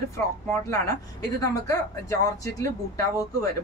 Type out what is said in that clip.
Frock മോഡലാണ് ഇത്. നമുക്ക് ജോർജറ്റിൽ ബൂട്ടാ വർക്ക് വരും.